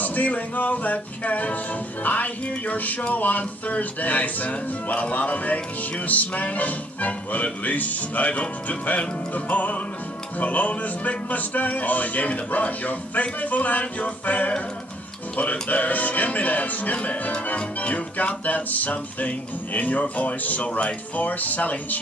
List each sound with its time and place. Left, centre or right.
0.0 s speech: left
17.6 s music: left
18.1 s speech: left